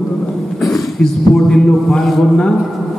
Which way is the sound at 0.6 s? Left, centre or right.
Centre.